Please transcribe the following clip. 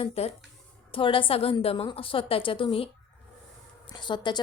नंतर थोडासा गंध मग स्वतःच्या तुम्ही स्वतःच्या.